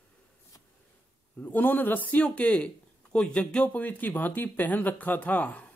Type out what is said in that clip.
उन्होंने रस्सियों के को यज्ञोपवीत की भांति पहन रखा था।